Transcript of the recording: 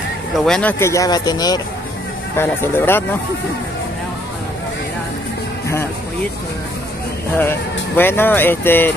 Lo bueno es que ya va a tener para celebrar, ¿no? Bueno,